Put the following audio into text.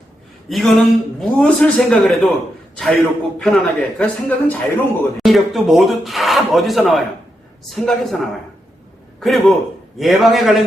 이거는 무엇을 생각을 해도 자유롭고 편안하게, 그 생각은 자유로운 거거든요. 이력도 모두 다 어디서 나와요? 생각에서 나와요. 그리고 예방에 관련.